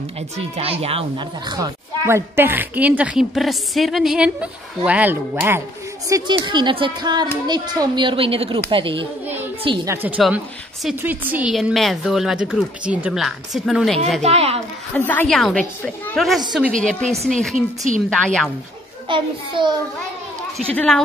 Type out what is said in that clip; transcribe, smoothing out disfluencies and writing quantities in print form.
Ydy, da iawn, ardderchog. Wel, bechgyn, dych chi'n brysur fan hyn? Wel, wel. Sut ych chi, nawr te, Carl neu Twm i arweinydd y grŵp heddi? Ti, nawr te, Twm. Sut wyt ti yn meddwl mae dy grŵp di'n dod ymlaen? Sut maen nhw'n neud heddi? Da iawn. Yn dda iawn, reit. Rho rheswm i fi de, beth sy'n neud chi'n tîm dda iawn? So... Ti eisiau dy law?